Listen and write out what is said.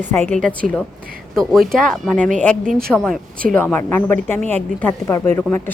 সাইকেলটা ছিল, তো ওইটা মানে আমি একদিন সময় ছিল আমার নানু বাড়িতে, আমি একদিন থাকতে পারবো এরকম একটা।